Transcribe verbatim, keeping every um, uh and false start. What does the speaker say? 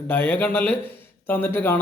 Diagonal തന്നിട്ട് കാണാൻ.